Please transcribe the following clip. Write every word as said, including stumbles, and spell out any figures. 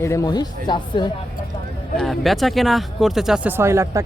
এড়ে মহিষ চাচ্ছে, আহ, বেচা কেনা করতে চাচ্ছে ছয় লাখ টাকা।